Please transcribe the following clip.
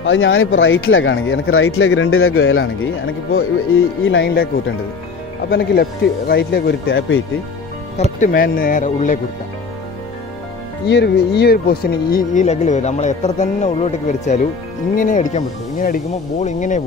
അത് ഞാനിപ്പോൾ റൈറ്റ് ലെഗാണെങ്കിൽ എനിക്ക് റൈറ്റ് ലെഗ് രണ്ട് ലെഗ് വേലാണെങ്കിൽ എനിക്കിപ്പോൾ ഈ ലൈനിലേക്ക് കൂട്ടേണ്ടത്. അപ്പോൾ എനിക്ക് ലെഫ്റ്റ് റൈറ്റിലേക്ക് ഒരു ടാപ്പ് ചെയ്തിട്ട് കറക്റ്റ് മാൻ നേരെ ഉള്ളിലേക്ക് ഉരുട്ടാം. ഈ ഒരു പൊസിഷൻ ഈ ലെഗിൽ വരും. നമ്മൾ എത്ര തന്നെ ഉള്ളോട്ടേക്ക് വലിച്ചാലും ഇങ്ങനെ അടിക്കാൻ പറ്റുള്ളൂ. ഇങ്ങനെ അടിക്കുമ്പോൾ ബോൾ ഇങ്ങനെ.